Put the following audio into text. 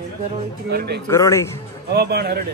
ગરોળી.